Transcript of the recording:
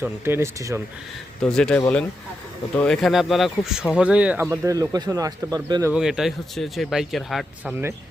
Train station, তো যেটাই বলেন। তো এখানে আপনারা খুব সহজেই আমাদের লোকেশনে আসতে পারবেন এবং এটাই হচ্ছে যে বাইকের হাট সামনে।